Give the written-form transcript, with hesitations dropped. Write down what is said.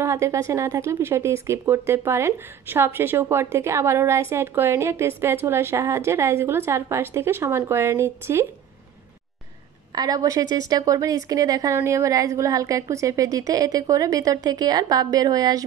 হাতের কাছে না থাকলে বিষয়টি স্কিপ করতে পারেন। সবশেষে উপর থেকে আবারও রাইস অ্যাড করে নিয়ে একটি স্প্যাচুলার সাহায্যে রাইসগুলো চারপাশ থেকে সমান করে নিচ্ছি। আর অবশ্যই চেষ্টা করবেন স্ক্রিনে দেখানো নিয়মে রাইসগুলো হালকা একটু চেপে দিতে, এতে করে ভিতর থেকে আর ভাপ বের হয়ে আসবে।